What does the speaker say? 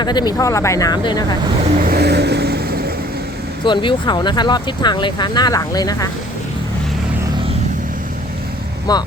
ก็จะมีท่อระบายน้ำด้วยนะคะ ส่วนวิวเขานะคะ รอบทิศทางเลยค่ะ หน้าหลังเลยนะคะ เหมาะ